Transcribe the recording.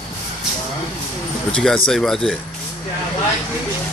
What you got to say about that?